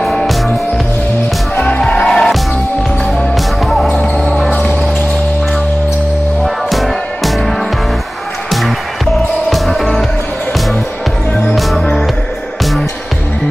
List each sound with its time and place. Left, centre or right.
0.0 s music: centre
1.9 s music: centre
3.6 s basketball bounce: centre
4.5 s a sound: left
6.4 s music: centre
9.5 s music: centre
11.5 s music: centre